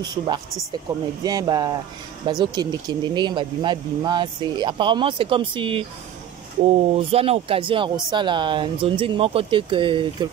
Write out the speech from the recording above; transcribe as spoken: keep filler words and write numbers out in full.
Baartiste comédien bazokendekende ndenge babimabima. C'est apparemment, c'est comme si ozwa na occasion ya kosala nzonzingi moko te que.